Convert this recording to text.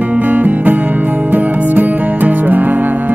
Just give me a try.